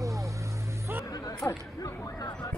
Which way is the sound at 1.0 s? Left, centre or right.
Left.